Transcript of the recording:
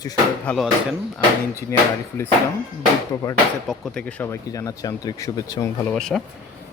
সবাই ভালো আছেন। আমি ইঞ্জিনিয়ার আরিফুল ইসলাম, গুড প্রপার্টিসের পক্ষ থেকে সবাইকে জানাচ্ছি আন্তরিক শুভেচ্ছা এবং ভালোবাসা।